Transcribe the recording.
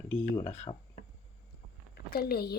ดีอยู่นะครับ จะเหลือเยอะ